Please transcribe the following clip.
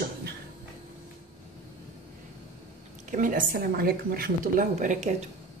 كمان السلام عليكم ورحمة الله وبركاته.